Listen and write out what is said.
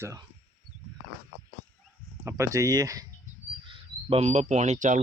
આપણે જઈએ. બંબ પોણી ચાલુ.